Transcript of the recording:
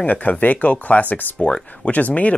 A Kaweco Classic Sport, which is made of